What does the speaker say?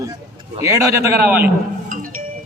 ఏడో జతగా రావాలి.